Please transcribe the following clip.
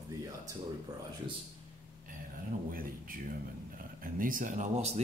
The artillery barrages, and I don't know where the German, and these are, and I lost